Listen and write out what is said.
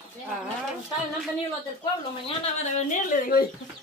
Me preguntaban, no han venido los del pueblo, mañana van a venir, le digo yo.